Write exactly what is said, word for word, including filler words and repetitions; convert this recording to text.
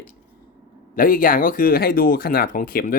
แล้วอีกอย่างก็คือให้ดูขนาดของเข็มด้วย